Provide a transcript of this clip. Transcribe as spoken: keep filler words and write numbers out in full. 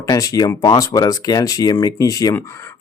Potassium, phosphorus, calcium, magnesium.